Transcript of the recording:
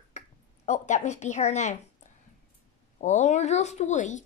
Oh, that must be her now. Oh, just wait.